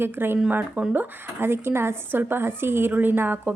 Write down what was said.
Grind ಮಾಡಿಕೊಂಡು ಅದಕ್ಕಿಂತ ಸ್ವಲ್ಪ ಹಸಿ ಈರುಳ್ಳಿನ ಹಾಕೋ.